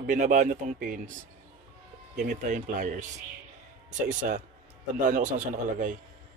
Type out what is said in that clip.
Binaba nyo tong pins, gamit tayong pliers. Isa-isa, tandaan nyo kung saan siya nakalagay.